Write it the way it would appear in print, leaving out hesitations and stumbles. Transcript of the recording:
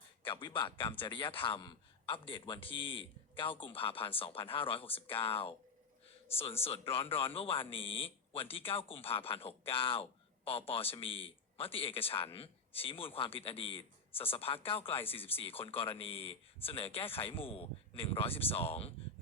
กับวิบากกรรมจริยธรรม อัปเดตวันที่ 9 กุมภาพันธ์ 2569 ส่วนสดร้อนๆเมื่อวานนี้ วันที่ 9 กุมภาพันธ์ 69 ปปชมี มติเอกฉันท์ชี้มูลความผิดอดีต สสพรรคก้าวไกล 44 คนกรณี เสนอแก้ไขหมู่ 112